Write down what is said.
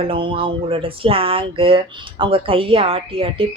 அவங்களோட ஸ்லாங்கு, அவங்க கையை ஆட்டி ஆட்டி.